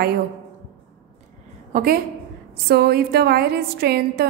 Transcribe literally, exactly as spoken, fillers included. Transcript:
Okay, so if the wire is strengthened.